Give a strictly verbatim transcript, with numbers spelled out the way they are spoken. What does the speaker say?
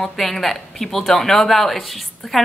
Thing that people don't know about. It's just kind